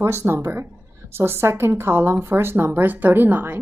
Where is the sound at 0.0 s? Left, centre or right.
Right.